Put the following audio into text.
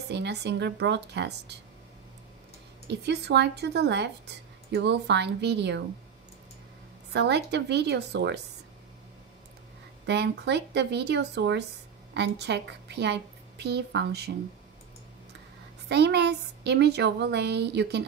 In a single broadcast. If you swipe to the left, you will find video. Select the video source. Then click the video source and check PIP function. Same as image overlay, you can